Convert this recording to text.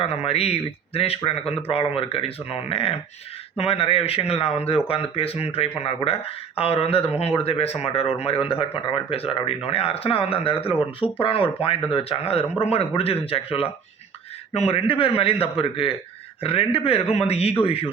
அந்த மாதிரி தினேஷ் கூட எனக்கு வந்து ப்ராப்ளம் இருக்குது அப்படின்னு சொன்ன உடனே, இந்த மாதிரி நிறைய விஷயங்கள் நான் வந்து உட்காந்து பேசணும்னு ட்ரை பண்ணால் கூட அவர் வந்து அதை முகம் கொடுத்தே பேச மாட்டார், ஒரு மாதிரி வந்து ஹர்ட் பண்ணுற மாதிரி பேசுவார் அப்படின்னோடனே அர்ச்சனா வந்து அந்த இடத்துல ஒரு சூப்பரான ஒரு பாயிண்ட் வந்து வச்சாங்க. அது ரொம்ப ரொம்ப எனக்கு பிடிச்சிருந்துச்சி. ஆக்சுவலாக உங்கள் ரெண்டு பேர் மேலேயும் தப்பு இருக்குது, ரெண்டு பேருக்கும் வந்து ஈகோ இஷ்யூஸ்.